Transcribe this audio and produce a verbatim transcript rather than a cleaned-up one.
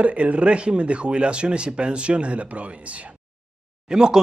El régimen de jubilaciones y pensiones de la provincia. Hemos